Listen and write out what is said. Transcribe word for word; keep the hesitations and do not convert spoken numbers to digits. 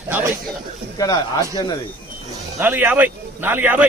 యాభై. ఇక్కడ ఆర్చి అన్నది. నాలుగు యాభై, నాలుగు యాభై.